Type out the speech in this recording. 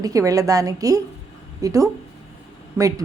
గుడికి వెళ్ళడానికి ఇటు మెట్లు.